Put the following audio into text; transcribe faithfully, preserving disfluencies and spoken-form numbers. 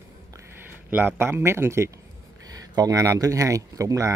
là tám mét anh chị. Còn nền thứ hai cũng là.